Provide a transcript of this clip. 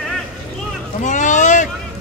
Come on, Alec!